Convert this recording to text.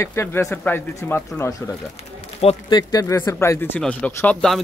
প্রত্যেকটা ড্রেসের প্রাইস দিচ্ছি মাত্র 900 টাকা। প্রত্যেকটা ড্রেসের প্রাইস দিচ্ছি 900 টাকা। সব দামি।